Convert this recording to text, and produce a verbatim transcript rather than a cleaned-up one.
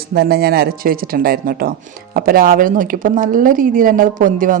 തന്നെ ഞാൻ അരച്ച് വെച്ചിട്ടുണ്ടായിരുന്നു കേട്ടോ. അപ്പോൾ രാവിലെ നോക്കിയപ്പോൾ നല്ല രീതിയിൽ തന്നെ അത് പൊന്തി വന്നു.